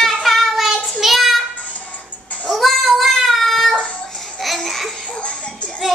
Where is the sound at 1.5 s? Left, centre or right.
Left.